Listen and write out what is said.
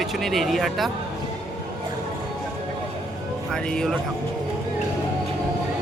পেছনের এরিয়াটা, আর এই হলো ঠাকুর।